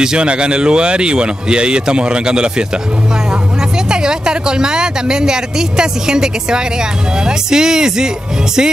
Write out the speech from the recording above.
Acá en el lugar y bueno, y ahí estamos arrancando la fiesta. Bueno, una fiesta que va a estar colmada también de artistas y gente que se va agregando, ¿verdad? Sí.